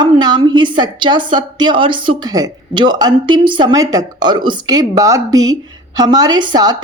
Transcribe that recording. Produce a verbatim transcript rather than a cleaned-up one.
नाम ही सच्चा सत्य और सुख है, जो अंतिम समय तक और उसके बाद भी हमारे साथ।